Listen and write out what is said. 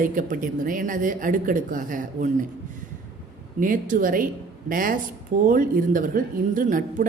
வைக்கப்பட்டிருந்தன. என்னது? அடுக்கடுக்காக. 1. நேற்று வரை டேஸ் போல் இருந்தவர்கள் இன்று நட்புடன்.